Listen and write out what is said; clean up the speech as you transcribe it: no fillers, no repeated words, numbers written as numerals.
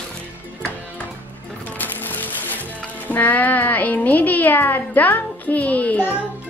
Nah, ini dia donkey.